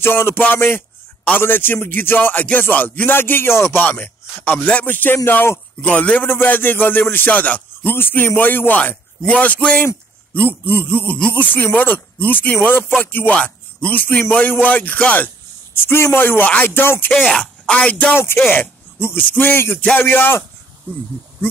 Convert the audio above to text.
Your own apartment. I'm gonna let you get your own. I guess what? You're not getting your own apartment. I'm letting Miss Jim know you're gonna live in the residence, you're gonna live in the shelter. You can scream all you want. You wanna scream? You can scream you scream what the fuck you want. You can scream all you want because scream all you want. I don't care. I don't care. You can scream, you can carry on. You